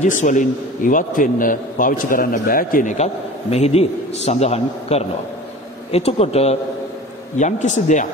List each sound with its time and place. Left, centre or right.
0.0 s a man's voice: left